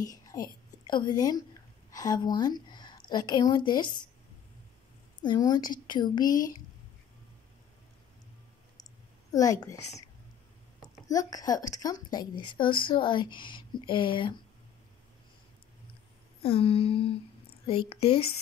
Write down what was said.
Of them have one. Like I want this. I want it to be like this. Look how it comes like this. Also I like this.